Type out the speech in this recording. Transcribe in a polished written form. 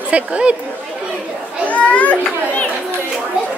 Is that good?